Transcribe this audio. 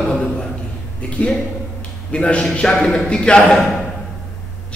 बंद द्वार की। देखिए, बिना शिक्षा के व्यक्ति क्या है?